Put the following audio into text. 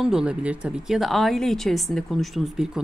Da olabilir tabii ki ya da aile içerisinde konuştuğunuz bir konu.